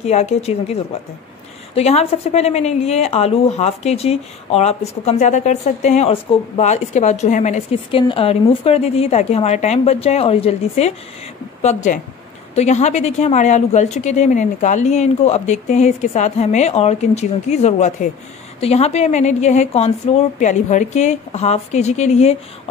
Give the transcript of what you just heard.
क्या क्या चीज़ों की ज़रूरत है। तो यहाँ सबसे पहले मैंने लिए आलू ½ kg और आप इसको कम ज़्यादा कर सकते हैं। और इसके बाद जो है मैंने इसकी स्किन रिमूव कर दी थी ताकि हमारा टाइम बच जाए और ये जल्दी से पक जाए। तो यहाँ पे देखिए हमारे आलू गल चुके थे, मैंने निकाल लिए इनको। अब देखते हैं इसके साथ हमें और किन चीज़ों की ज़रूरत है। तो यहाँ पे मैंने लिया है कॉर्नफ्लोर प्याली भर के ½ kg के लिए।